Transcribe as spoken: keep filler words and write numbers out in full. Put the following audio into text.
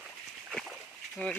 તો.